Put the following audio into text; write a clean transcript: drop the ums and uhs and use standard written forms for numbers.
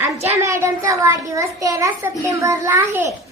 आमच्या मॅडमचा वाढदिवस 13 सप्टेंबरला आहे.